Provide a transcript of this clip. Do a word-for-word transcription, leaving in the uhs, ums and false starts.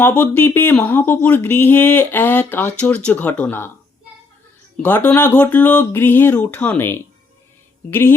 নবদ্বীপে মহাপ্রভুর গৃহে এক আশ্চর্য ঘটনা। ঘটনা ঘটল গৃহের উঠানে। গৃহে।